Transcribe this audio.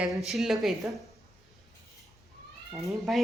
अजून शिल्लक आहे इथं. आणि बाहेर.